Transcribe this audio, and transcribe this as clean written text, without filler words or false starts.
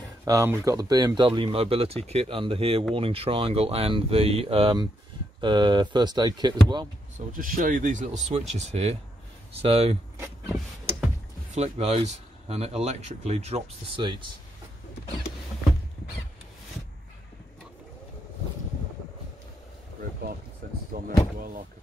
We've got the BMW mobility kit under here, warning triangle, and the first aid kit as well. So I'll just show you these little switches here. So flick those and it electrically drops the seats. Rear parking sensors on there as well, like a